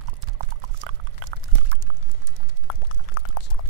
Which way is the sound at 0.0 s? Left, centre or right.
Right.